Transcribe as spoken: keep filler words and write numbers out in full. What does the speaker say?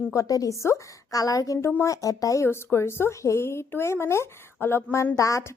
পিংকতে দিছোঁ। কালাৰ কিন্তু মই এটাই ইউজ কৰিছোঁ, সেইটোৱে মানে অলপমান ডাঠ।